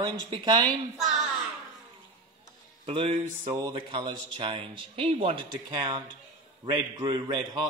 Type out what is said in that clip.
Orange became 5. Blue saw the colours change. He wanted to count. Red grew red hot.